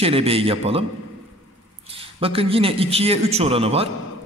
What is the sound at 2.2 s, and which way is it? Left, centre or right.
A man's voice, centre.